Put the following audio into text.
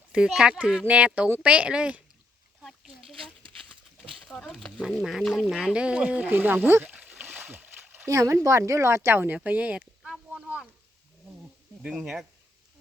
ถือคักถือแน่ตรงเป๊ะเลย ถอดเกลือไปก่อน มันหมานมันหมานเด้อพี่น้องฮึเนี่ยมันบ่อนอยู่รอเจ้าเนี่ยพ่อใหญ่เอ็ด เอาบนหอน ดึงแหก